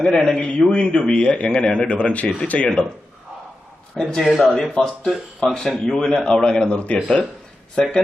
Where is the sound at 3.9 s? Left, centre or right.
Centre.